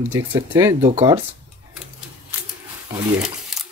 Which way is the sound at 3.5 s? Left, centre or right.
Centre.